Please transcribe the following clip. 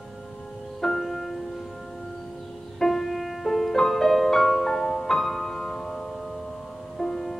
(no speech)